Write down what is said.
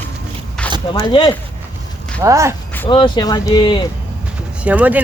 શેમાજી. હા. ઓ શેમાજી. શેમાજી.